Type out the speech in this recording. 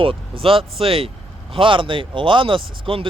За цей гарний Ланос з кондиціонером.